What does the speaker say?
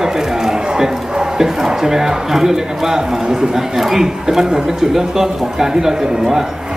เป็นสัตว์ใช่ไหมครับที่เราเรียกกันว่าหมาหรือสุนัขเนี่ยแต่มันเหมือนเป็นจุดเริ่มต้นของการที่เราจะเหมือนว่า